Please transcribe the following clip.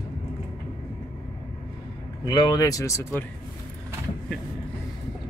Gle, ovo neće da se otvori.